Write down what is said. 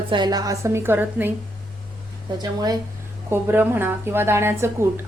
पचायला असं मी करत नाही. त्याच्यामुळे खोबरं म्हणा किंवा दाण्याचं कूट.